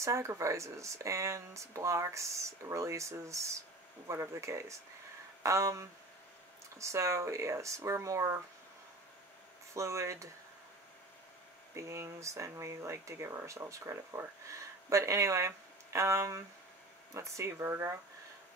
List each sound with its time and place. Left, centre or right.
0.0 s speech: right
9.8 s speech: right
11.7 s speech: right